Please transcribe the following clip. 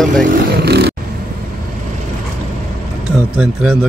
Também. Então, eu tô entrando.